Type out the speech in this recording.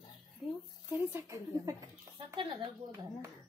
देऊ तरी साखर. साखर ना जरा गुळ घाल.